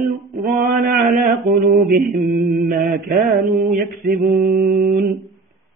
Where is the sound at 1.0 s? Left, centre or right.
Right.